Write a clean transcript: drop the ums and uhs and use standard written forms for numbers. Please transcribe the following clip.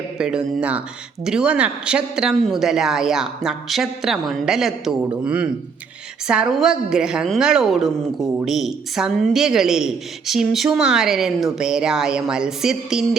പ്പെടുന്ന ധ്രുവനക്ഷത്രം മുതലായ നക്ഷത്രമണ്ഡലത്തോടും സർവഗ്രഹങ്ങളോടും കൂടി സന്ധ്യകളിൽ ശിംശുമാരനെന്നു പേരായ മത്സ്യത്തിന്റെ.